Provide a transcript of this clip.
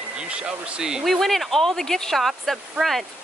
You shall receive. We went in all the gift shops up front.